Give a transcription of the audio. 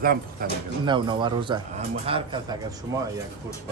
هم پخته می‌کنم. نه، نه، روزه. اما هر کس اگر شما یک.